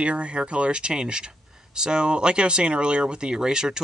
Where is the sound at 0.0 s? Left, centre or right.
Right.